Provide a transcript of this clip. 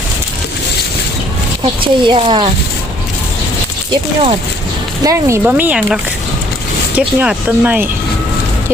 ผักชยา เก็บยอด แลงนี่บ่มีหยังดอก เก็บยอดต้นไม้